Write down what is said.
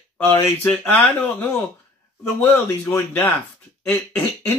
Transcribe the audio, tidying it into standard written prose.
Or 80. I don't know. The world is going daft. In